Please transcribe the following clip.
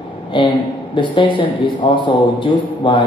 And the station is also used by